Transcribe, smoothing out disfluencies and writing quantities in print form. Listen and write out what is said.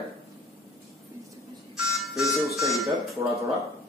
फिर से उसका हीटर थोड़ा थोड़ा।